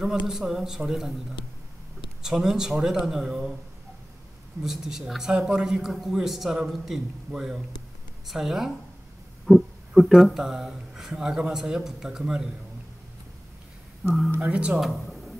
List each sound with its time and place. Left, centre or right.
0.0 s a man's voice: centre
2.2 s a man's voice: centre
4.6 s a man's voice: centre
14.4 s speech: centre
14.8 s a sound: centre